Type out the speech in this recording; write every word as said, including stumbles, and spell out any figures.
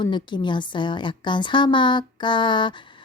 느낌이었어요. 약간 사막가.